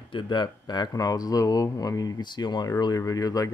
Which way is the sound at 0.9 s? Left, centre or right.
Left.